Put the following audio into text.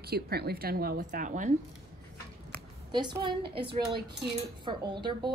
Cute print. We've done well with that one. This one is really cute for older boys.